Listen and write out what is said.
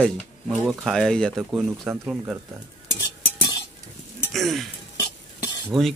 जी। महुआ खाया ही जाता है, कोई नुकसान थोड़ा करता है। भून।